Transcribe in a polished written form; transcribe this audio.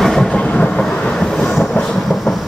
(no speech)